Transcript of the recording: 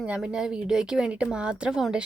ഞാൻ പിന്നെ വീഡിയോയ്ക്ക് വേണ്ടിയിട്ട് മാത്രം ഫൗണ്ടേഷൻ.